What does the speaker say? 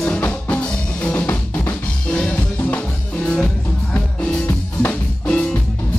Yo ya estoy sudando y ustedes nada.